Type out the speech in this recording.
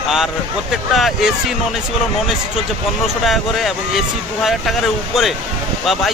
আর প্রত্যেকটা AC non AC বলো, non AC চলছে 1500 টাকা করে এবং এসি 2000 টাকার উপরে বা।